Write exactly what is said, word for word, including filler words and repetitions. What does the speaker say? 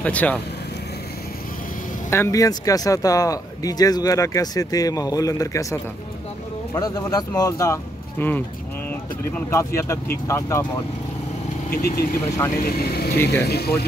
अच्छा, एम्बियंस कैसा था? डीजेज वगैरह कैसे थे? माहौल अंदर कैसा था? बड़ा ज़बरदस्त माहौल था। हम्म। हम्म, तकरीबन काफ़ी हद तक ठीक ठाक था माहौल, किसी चीज़ की परेशानी नहीं थी। ठीक है। सिक्योरिटी।